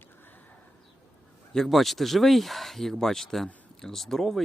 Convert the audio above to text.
Як бачите, живий, як бачите, здоровий.